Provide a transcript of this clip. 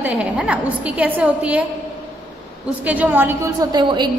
हैं, है ना, उसकी कैसे होती है, उसके जो मॉलिक्यूल्स होते हैं वो एक।